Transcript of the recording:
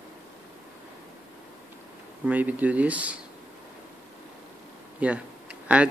Maybe do this. Yeah, add.